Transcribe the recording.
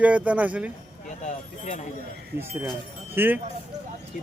येताना असेल. आता तिसऱ्या नाही. तिसऱ्या. ही?